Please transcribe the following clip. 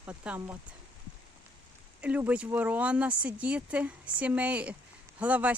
Отам от любить ворона сидіти, глава.